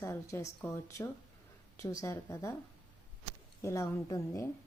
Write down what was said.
Serve చేసుకోవచ్చు. చూసారు కదా, ఇలా ఉంటుంది.